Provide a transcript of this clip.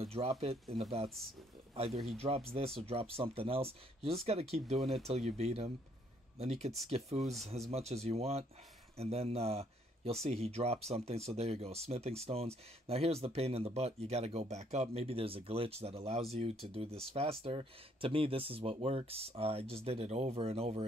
Drop it in about, either he drops this or drops something else. You just got to keep doing it till you beat him. Then you could Skifuse as much as you want, and then you'll see he drops something. So there you go, smithing stones. Now here's the pain in the butt. You got to go back up. Maybe there's a glitch that allows you to do this faster. To me, this is what works. I just did it over and over.